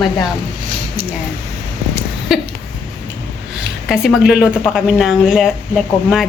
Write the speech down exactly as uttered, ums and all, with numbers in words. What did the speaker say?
Madam. Yan. Kasi magluluto pa kami ng le- lekomad.